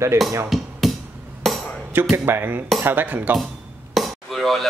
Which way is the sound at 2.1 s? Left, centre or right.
Right.